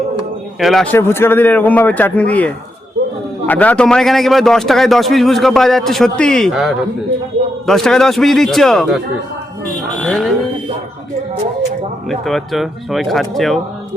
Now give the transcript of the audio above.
এবার লাস্টে ফুচকাটা দিলে এরকমভাবে চাটনি দিয়ে। আর দাদা, তোমার এখানে একেবারে 10 টাকায় 10 পিস ফুচকা পাওয়া যাচ্ছে, সত্যি? হ্যাঁ, সত্যি। 10 টাকায় 10 পিস দিচ্ছ? 10 পিস। দেখতে পাচ্ছ সবাই খাচ্ছেও।